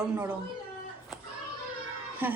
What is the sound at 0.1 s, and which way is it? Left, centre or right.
Speech, centre.